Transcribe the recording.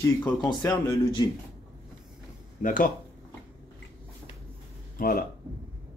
Qui concerne le djinn. D'accord? Voilà.